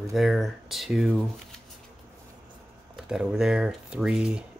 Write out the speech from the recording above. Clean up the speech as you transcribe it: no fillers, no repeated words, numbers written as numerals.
Over there, 2, put that over there, 3.